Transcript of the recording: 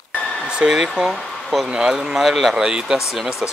Soy dijo, pues me valen madre las rayitas, yo me estaciono.